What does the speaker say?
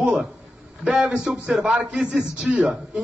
Lula, deve-se observar que existia, em